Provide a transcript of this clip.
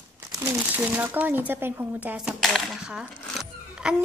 1 ชิ้นแล้วก็นี้จะเป็นพวงกุญแจสับปะรดนะคะ อัน